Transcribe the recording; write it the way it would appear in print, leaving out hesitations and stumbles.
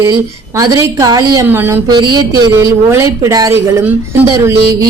மதுரை காளியம்மனும் பெரிய தேரில் ஓலைப்பிடாரிகளும் எழுந்தருளி.